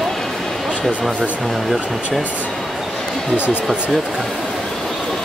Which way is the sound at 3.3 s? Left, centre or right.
Right.